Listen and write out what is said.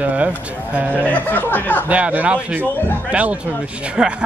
They had an absolute belter of a strike.